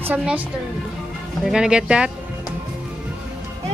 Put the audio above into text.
It's a mystery. You're gonna get that?